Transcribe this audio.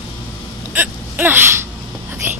Okay.